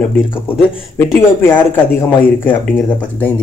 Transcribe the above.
எப்படி இருக்க போது, வெற்றி வாய்ப்பு யாருக்கு அதிகமாக இருக்குது அப்படிங்கிறத பற்றி தான் இந்த